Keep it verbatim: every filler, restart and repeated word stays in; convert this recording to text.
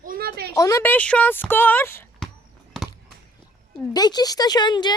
ona beş. ona beş şu an skor. Beşiktaş önce.